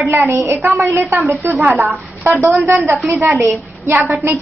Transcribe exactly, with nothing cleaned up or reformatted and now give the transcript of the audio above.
पडल्याने एका महिलेचा मृत्यू झाला तर दोन जण जखमी झाले. या घटनेची.